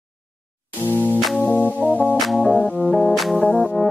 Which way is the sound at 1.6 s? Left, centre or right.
Left.